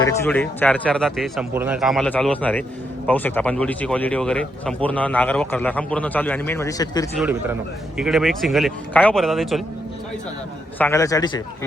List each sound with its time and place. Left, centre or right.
0.0 s speech: centre
7.2 s speech: centre
10.8 s a man's voice: centre